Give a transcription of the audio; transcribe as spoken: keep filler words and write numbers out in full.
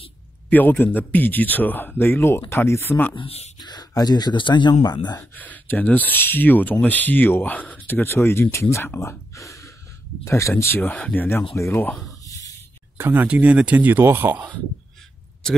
标准的 B 级车，雷诺塔利斯曼，而且是个三厢版的，简直是稀有中的稀有啊！这个车已经停产了，太神奇了，两辆雷诺。看看今天的天气多好，这个。